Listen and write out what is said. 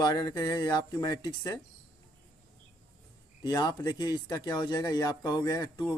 Order का है, ये आपकी मैट्रिक्स है। तो यहाँ पर देखिए इसका क्या हो जाएगा, ये आपका हो गया 2।